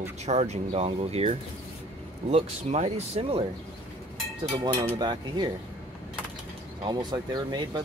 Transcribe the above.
Charging dongle here looks mighty similar to the one on the back of here. Almost like they were made by